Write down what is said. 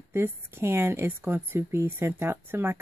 This can is going to be sent out to my